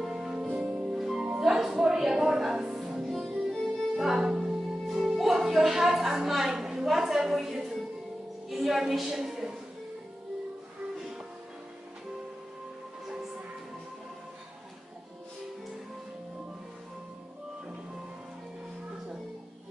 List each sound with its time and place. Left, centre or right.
0.0 s music: centre
0.5 s music: right
0.8 s music: centre
8.5 s a woman's voice: centre